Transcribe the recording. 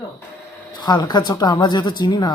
হালকা চকটা আমরা যেহেতু চিনি না।